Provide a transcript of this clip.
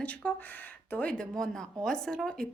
То йдемо на озеро і.